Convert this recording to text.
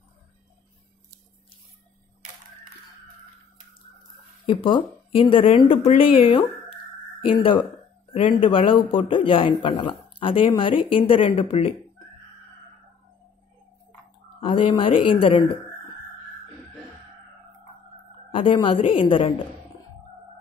இப்போது இந்த ரெண்டு புள்ளியையும் இந்த ரெண்டு வளவு போட்டு ஜாயின் பண்ணலாம். அதே மாதிரி இந்த ரெண்டு புள்ளி, அதே மாதிரி இந்த ரெண்டு, அதே மாதிரி இந்த ரெண்டு.